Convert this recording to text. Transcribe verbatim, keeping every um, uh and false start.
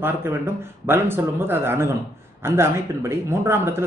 பார்க்க வேண்டும். பலன் சொல்லும்போது அதை அணுகணும். அந்த அமைப்பின்படி மூன்றாம் இடத்துல.